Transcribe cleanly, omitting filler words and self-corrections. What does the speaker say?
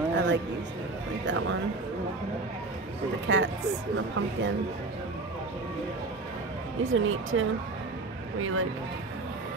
I like that one. The cats and the pumpkin. These are neat too. Where you like